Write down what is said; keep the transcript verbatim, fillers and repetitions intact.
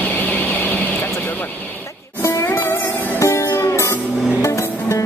That's a good one. Thank you.